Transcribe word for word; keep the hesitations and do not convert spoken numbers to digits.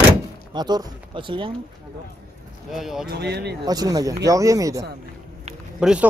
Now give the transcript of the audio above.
Motor ochilganmi? Yo'q, yo'q, Yo'q, yemaydi. Ochilmagan. Yog' yemaydi. Bir yuz.